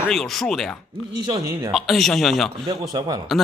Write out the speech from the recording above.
是有数的呀。你小心一点。哎，行行行，你别给我摔坏了。那。